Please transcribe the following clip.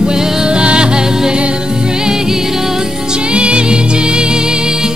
Well, I've been afraid of changing.